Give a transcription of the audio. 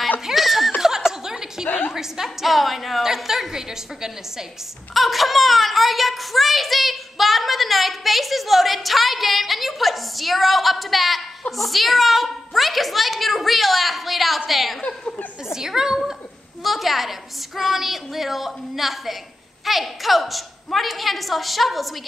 Parents have got to learn to keep it in perspective. Oh, I know. They're third graders, for goodness sakes. Oh, come on. Are you crazy? Bottom of the ninth, bases loaded, tie game, and you put zero up to bat. Zero? Break his leg and get a real athlete out there. Zero? Look at him. Scrawny little nothing. Hey, coach, why don't you hand us all shovels we